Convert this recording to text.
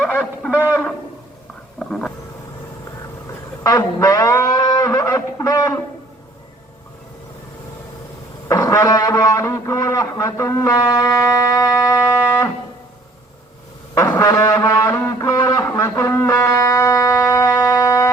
أكبر، الله أكبر. السلام عليكم ورحمة الله، السلام عليكم ورحمة الله.